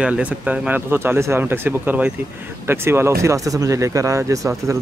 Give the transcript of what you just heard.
ले सकता है। मैंने 240 रियाल में टैक्सी बुक करवाई थी। टैक्सी वाला उसी रास्ते से मुझे लेकर आया जिस रास्ते से।